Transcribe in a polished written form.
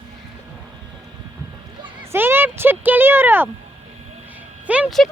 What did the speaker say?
Zeynep çık, geliyorum. Zeynep çık.